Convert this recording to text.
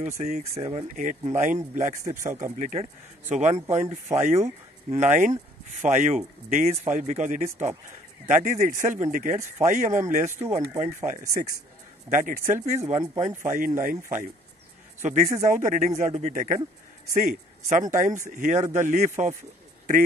6, 7, 8, 9 black strips have completed. So 1.595. D is 5 because it is top. That is itself indicates 5 mm less to 1.56. That itself is 1.595. So this is how the readings are to be taken. See, sometimes here the leaf of tree